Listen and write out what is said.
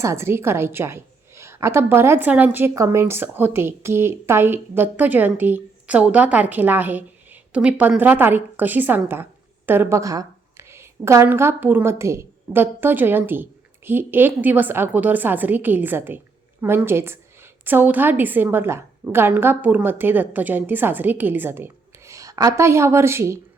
साजरी करायची आहे. आता बऱ्याच जणांचे कमेंट्स होते की ताई, दत्त जयंती 14 तारखेला आहे, तुम्ही 15 तारीख कशी सांगता? तर बघा, गाणगापूरमध्ये दत्त जयंती ही एक दिवस अगोदर साजरी केली जाते. म्हणजेच 14 डिसेंबरला गाणगापूरमध्ये दत्त जयंती साजरी केली जाते. आता ह्या वर्षी.